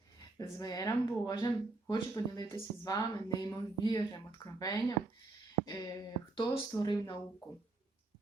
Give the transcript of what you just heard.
З миром Божим хочу поділитися з вами неймовірним откровенням, хто створив науку.